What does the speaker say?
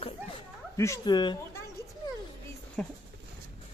Düştü. Oradan gitmiyoruz biz.